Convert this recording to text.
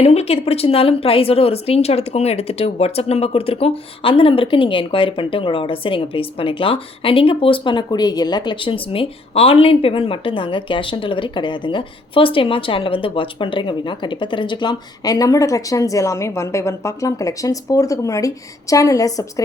உங்களுக்கு எது பிடிச்சிருந்தாலும் ப்ரைஸோட ஒரு ஸ்க்ரீன்ஷாட் எடுத்துக்கோங்க. எடுத்துட்டு வாட்ஸ்அப் நம்பர் கொடுத்துருக்கோம். அந்த நம்பருக்கு நீங்கள் என்கொயரி பண்ணிட்டு உங்களோட ஆர்டர்ஸை நீங்கள் ப்ளேஸ் பண்ணிக்கலாம். அண்ட் இங்கே போஸ்ட் பண்ணக்கூடிய எல்லா கலெக்ஷன்ஸுமே ஆன்லைன் பேமெண்ட் மட்டும்தாங்க, cash on delivery கிடையாதுங்க. ஃபர்ஸ்ட் டைமாக சேனலை வந்து வாட்ச் பண்ணுறீங்க அப்படின்னா கண்டிப்பாக தெரிஞ்சுக்கலாம். அண்ட் நம்மளோட கலெக்ஷன்ஸ் எல்லாமே one by one பார்க்கலாம். கலெக்ஷன்ஸ் போகிறதுக்கு முன்னாடி சேனலை சப்ஸ்கிரைப்.